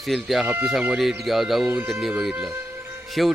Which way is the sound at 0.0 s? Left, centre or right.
Centre.